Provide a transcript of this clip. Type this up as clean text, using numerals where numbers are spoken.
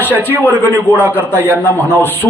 कशाची वर्गणी गोळा करता यांना म्हणावं.